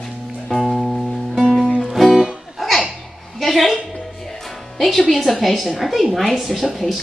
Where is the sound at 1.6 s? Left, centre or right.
Right.